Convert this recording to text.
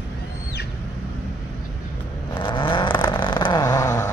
(no speech)